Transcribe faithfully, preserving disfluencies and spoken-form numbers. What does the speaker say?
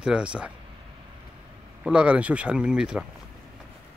متر يا صاحبي، والله غير نشوف شحال من متر.